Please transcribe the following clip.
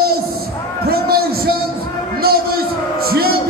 Promotions Novice Champion.